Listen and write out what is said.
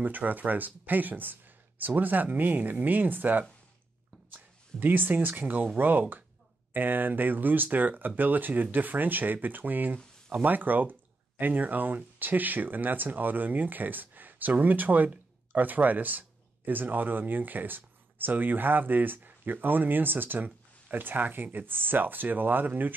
Rheumatoid arthritis patients. So what does that mean? It means that these things can go rogue and they lose their ability to differentiate between a microbe and your own tissue, and that's an autoimmune case. So rheumatoid arthritis is an autoimmune case. So you have your own immune system attacking itself. So you have a lot of